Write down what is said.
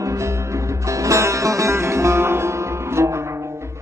(no speech)